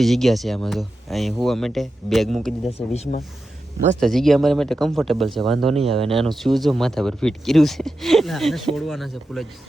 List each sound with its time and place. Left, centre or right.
0.0 s speech: centre
2.6 s speech: left
4.0 s speech: centre